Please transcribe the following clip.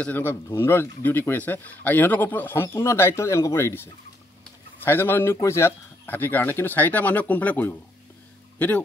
আছে, তেওঁলোকে সুন্দৰ ডিউটি কৰি আছে আৰু ইহঁতৰ ওপৰত সম্পূৰ্ণ দায়িত্ব এওঁলোকৰ ওপৰত এৰি দিছে। চাৰিজন মানুহ নিয়োগ কৰিছে ইয়াত হাতীৰ কাৰণে, কিন্তু চাৰিটা মানুহে কোনফালে কৰিব? সেইটো।